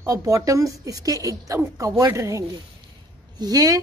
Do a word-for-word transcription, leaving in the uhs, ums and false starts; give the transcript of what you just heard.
और बॉटम्स इसके एकदम कवर्ड रहेंगे। ये।